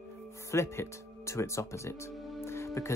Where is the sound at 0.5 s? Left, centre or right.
Left.